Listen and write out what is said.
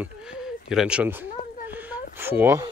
Die rennt schon vor.